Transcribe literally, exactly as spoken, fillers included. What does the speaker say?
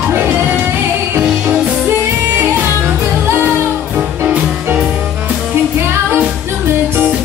See Amarillo and Gallup, New Mexico.